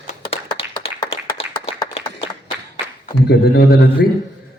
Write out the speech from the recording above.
ఇంకా ధన్యవాదాలండి.